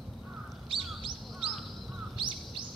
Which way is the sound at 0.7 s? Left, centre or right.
Right.